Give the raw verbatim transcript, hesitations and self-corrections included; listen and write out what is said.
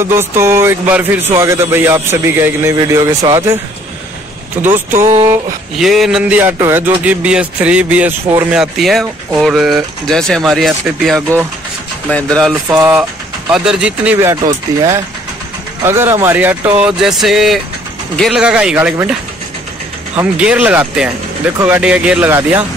तो दोस्तों एक बार फिर स्वागत है भाई आप सभी का एक नई वीडियो के साथ। तो दोस्तों ये नंदी ऑटो है जो कि B S three B S four में आती है और जैसे हमारी F Piaggio, Mahindra Alfa, other जितनी भी ऑटो होती है, अगर हमारी ऑटो जैसे गियर लगा का ही एक मिनट, हम गियर लगाते हैं, देखो गाड़ी का गियर लगा दिया।